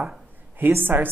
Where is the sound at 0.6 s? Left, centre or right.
Right.